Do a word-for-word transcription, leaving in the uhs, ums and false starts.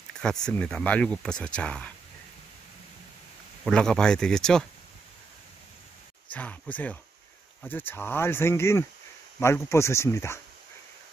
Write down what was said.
같습니다. 말굽버섯. 자, 올라가 봐야 되겠죠? 자, 보세요. 아주 잘생긴 말굽버섯입니다.